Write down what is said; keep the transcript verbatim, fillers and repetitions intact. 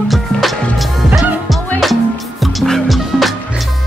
Oh, wait.